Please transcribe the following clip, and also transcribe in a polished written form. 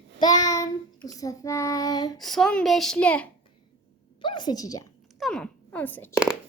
Ben bu sefer Son beşli. Bunu seçeceğim. Tamam, onu seç.